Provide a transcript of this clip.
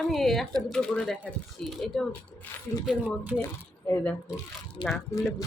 আমি একটা দুটো করে দেখাচ্ছি। এটাও সিল্কের মধ্যে, এই দেখো, না খুললে।